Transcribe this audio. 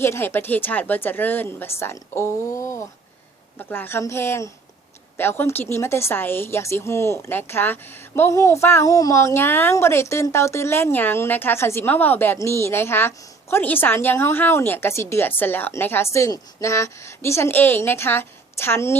เฮ็ดให้ประเทศชาติบ่เจริญว่าซั่นโอ้ บักหลาคำแพง ไปเอาความคิดนี้มาแต่ไสอยากสิฮู้นะคะบ่ฮู้ฟ้าฮู้หมอกหยังบ่ได้ตื่นเตาตื่นแล่นหยังนะคะคันสิมาเว้าแบบนี้นะคะ คนอีสานอย่างเฮาๆเนี่ยก็สิเดือดซะแล้วนะคะ ซึ่งนะคะดิฉันเองนะคะฉัน